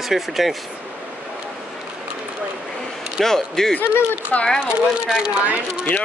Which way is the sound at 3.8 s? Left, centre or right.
Left.